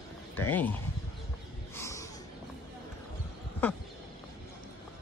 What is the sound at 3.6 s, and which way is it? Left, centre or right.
Speech, centre.